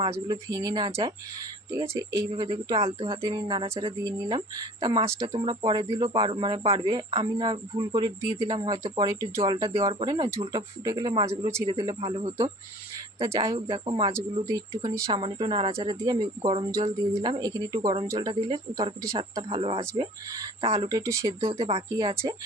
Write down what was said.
মাছগুলো ভেঙে না যায়, ঠিক আছে? এইভাবে দেখো একটু আলতো হাতে আমি নাড়াচাড়া দিয়ে নিলাম। তা মাছটা তোমরা পরে দিলেও পারবে, আমি না ভুল করে দিয়ে দিলাম, হয়তো পরে একটু জলটা দেওয়ার পরে না ঝোলটা ফুটে গেলে মাছগুলো ছেড়ে দিলে ভালো হতো। তা যাই হোক, দেখো মাছগুলো দিয়ে একটুখানি সামান্য একটু নাড়াচাড়া দিয়ে আমি গরম জল দিয়ে দিলাম। এখানে একটু গরম জলটা দিলে তরকারির স্বাদটা ভালো আসবে। তা আলুটা একটু সেদ্ধ হতে বাকি আছে।